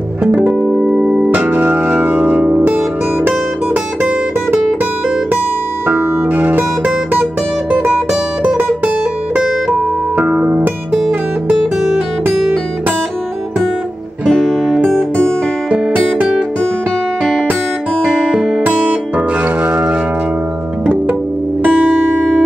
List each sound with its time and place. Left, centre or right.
0.5 s music: centre
1.4 s music: right
5.9 s music: right
10.1 s music: right
15.7 s music: right
19.4 s music: right
21.6 s music: right